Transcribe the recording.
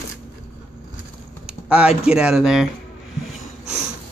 I'd get out of there.